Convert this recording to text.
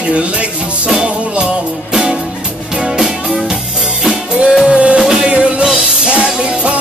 Your legs are so long. Oh, your looks had me.